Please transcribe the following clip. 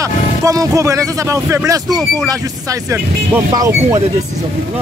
Kòman w konprann? Èske sa pa yon feblès tou pou lajistis ayisyèn? Bon, m pa okouran de desizyon ki pran.